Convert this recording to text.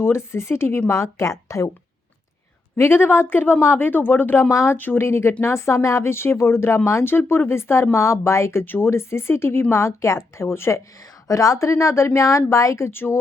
ચોર સીસીટીવીમાં કેદ થયો. વિગતે વાત કરવામાં આવે તો વડોદરામાં ચોરીની ઘટના સામે આવી છે. વડોદરા માંજલપુર વિસ્તારમાં બાઇક ચોર સીસીટીવીમાં કેદ થયો છે. રાત્રિના દરમિયાન બાઇક ચોર.